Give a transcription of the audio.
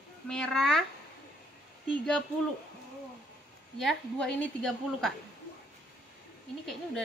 Merah 30. Ya, dua ini 30, Kak. Ini kayaknya udah.